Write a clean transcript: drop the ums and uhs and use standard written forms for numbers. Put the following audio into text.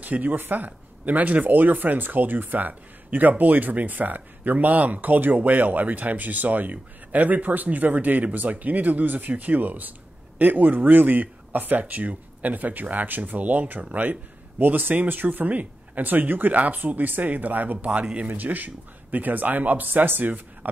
Kid, you were fat. Imagine if all your friends called you fat. You got bullied for being fat. Your mom called you a whale every time she saw you. Every person you've ever dated was like, you need to lose a few kilos. It would really affect you and affect your action for the long term, right? Well, the same is true for me. And so you could absolutely say that I have a body image issue because I am obsessive.